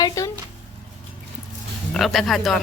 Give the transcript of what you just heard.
Cartoon आता खातो आम्ही.